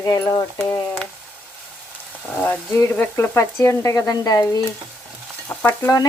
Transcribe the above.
ఒకటి, జీడి బిక్కలు పచ్చి ఉంటాయి కదండి అవి అప్పట్లోనే.